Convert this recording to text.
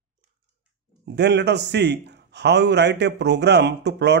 Then let us see how you write a program to plot